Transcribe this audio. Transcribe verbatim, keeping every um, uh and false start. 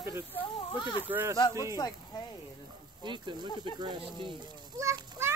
Look at it. Look at the grass steam. That looks like hay. Ethan, look at the grass steam.